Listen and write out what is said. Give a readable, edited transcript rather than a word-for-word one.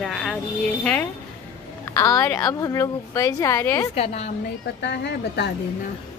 और ये है, और अब हम लोग ऊपर जा रहे हैं। इसका नाम नहीं पता है, बता देना।